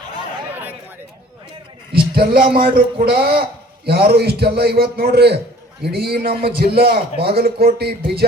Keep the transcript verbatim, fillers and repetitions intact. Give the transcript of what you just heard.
ಇಷ್ಟೆಲ್ಲ ಮಾಡ್ರು ಕೂಡ ಯಾರು ಇಷ್ಟೆಲ್ಲ ಇವತ್ತು ನೋಡ್ರಿ, ಇಡೀ ನಮ್ಮ ಜಿಲ್ಲಾ ಬಾಗಲಕೋಟೆ, ಬಿಜಾ.